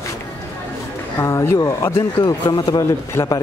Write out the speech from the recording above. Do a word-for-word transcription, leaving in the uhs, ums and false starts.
यो अध्ययनको क्रममा तपाईँहरूले फेला पारेको।